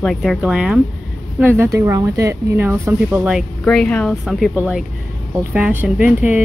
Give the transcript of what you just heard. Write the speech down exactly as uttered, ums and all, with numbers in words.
Like their glam. And there's nothing wrong with it. You know, some people like gray house, some people like old-fashioned vintage.